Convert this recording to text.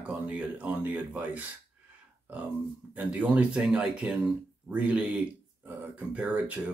On the advice. And the only thing I can really compare it to.